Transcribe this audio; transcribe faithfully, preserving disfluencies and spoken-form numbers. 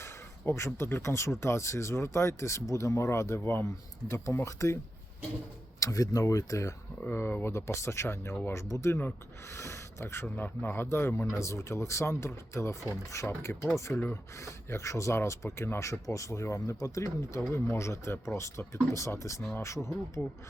В общем-то, для консультації звертайтесь, будемо раді вам допомогти відновити е, водопостачання у ваш будинок. Так що на- нагадаю, мене звуть Олександр, телефон в шапці профілю. Якщо зараз поки наші послуги вам не потрібні, то ви можете просто підписатись на нашу групу.